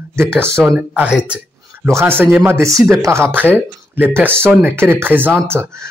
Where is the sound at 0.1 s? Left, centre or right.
Right.